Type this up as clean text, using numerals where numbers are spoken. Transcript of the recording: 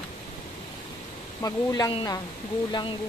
Magulang na. Gulang.